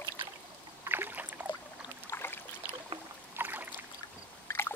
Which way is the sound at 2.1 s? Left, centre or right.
Left.